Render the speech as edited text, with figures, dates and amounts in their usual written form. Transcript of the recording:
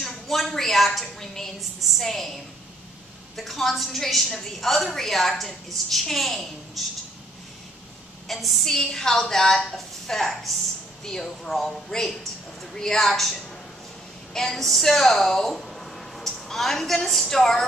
Of one reactant remains the same, the concentration of the other reactant is changed, and see how that affects the overall rate of the reaction. And so I'm going to start